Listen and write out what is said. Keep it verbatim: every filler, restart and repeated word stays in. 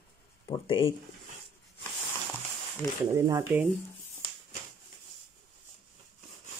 forty-eight. Ito na din natin.